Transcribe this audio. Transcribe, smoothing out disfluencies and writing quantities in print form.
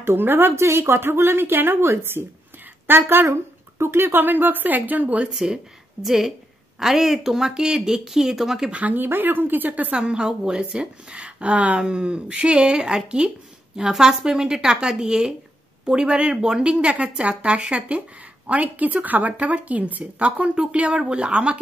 তোমরা ভাবছো এই কথাগুলো আমি কেন বলছি? তার কারণ টুকলির কমেন্ট বক্সে একজন বলছে যে আরে তোমাকে দেখিয়ে তোমাকে ভাঙিয়ে বা এরকম কিছু একটা সামহাও বলেছে, সে আর কি ফার্স্ট পেমেন্টে টাকা দিয়ে পরিবারের বন্ডিং দেখাচ্ছে আর তার সাথে অনেক কিছু খাবার টাবার কিনছে। তখন টুকলি আবার বললো আমাকে।